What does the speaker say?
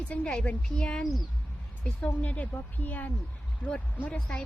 จังใดบันเพี้ยน ไปส่งเนี่ยได้บ่เพี้ยน รถมอเตอร์ไซค์